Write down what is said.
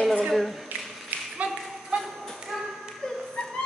Little dude. Come on, come on, go.